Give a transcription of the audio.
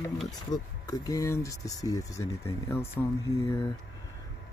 Let's look again just to see if there's anything else on here.